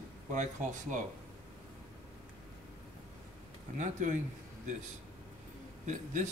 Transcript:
What I call slow. I'm not doing this. This.